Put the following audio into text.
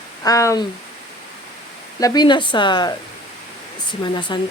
Labi na sa Semana Santa.